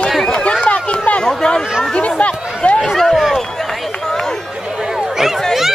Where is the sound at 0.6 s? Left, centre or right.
Left.